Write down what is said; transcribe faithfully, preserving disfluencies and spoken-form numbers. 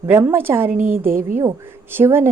ಬ್ರಹ್ಮಚಾರಿಣೀ ದೇವಿಯು ಶಿವನ.